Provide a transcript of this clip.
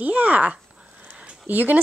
Yeah. You gonna